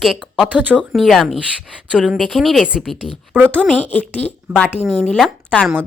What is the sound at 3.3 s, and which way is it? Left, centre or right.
Speech, right.